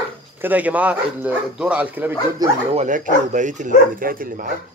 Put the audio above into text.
كده يا جماعة الدور على الكلاب ال golden اللي هو لاكي وبقية النتايات اللي معاه.